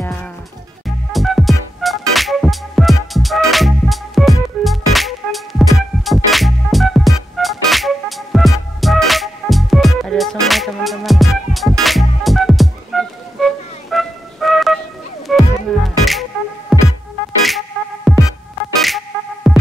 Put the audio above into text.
Ya. Ada semua, teman-teman.